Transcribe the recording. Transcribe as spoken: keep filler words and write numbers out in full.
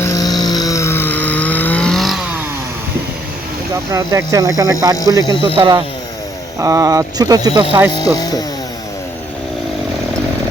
এই যে আপনারা দেখছেন, এখানে কাঠগুলি কিন্তু তারা আহ, ছোট ছোট সাইজ করছে।